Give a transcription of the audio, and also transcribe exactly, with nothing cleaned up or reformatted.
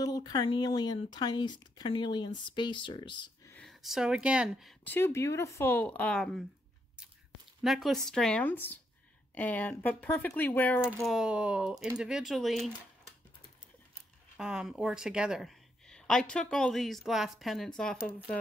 Little carnelian, tiny carnelian spacers. So again, two beautiful um, necklace strands, and but perfectly wearable individually um, or together. I took all these glass pendants off of the